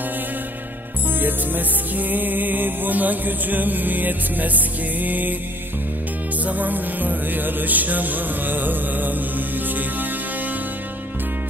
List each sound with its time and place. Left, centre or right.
1.2 s music: right
6.4 s music: right